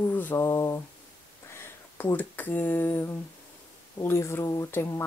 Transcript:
ou porque o livro tem uma